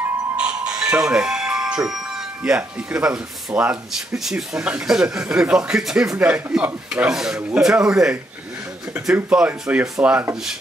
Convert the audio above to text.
Tony. True. Yeah, you could have had a flange, which is an evocative name. Oh, Tony, 2 points for your flange.